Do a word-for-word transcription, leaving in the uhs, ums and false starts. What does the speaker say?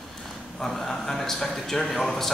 On an unexpected journey, all of a sudden.